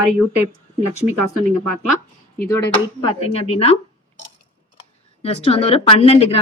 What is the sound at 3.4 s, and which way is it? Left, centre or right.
Speech, left.